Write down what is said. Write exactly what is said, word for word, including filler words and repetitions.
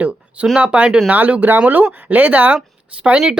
సున్నా పాయింట్ నాలుగు గ్రాములు లేదా స్పైనిటో.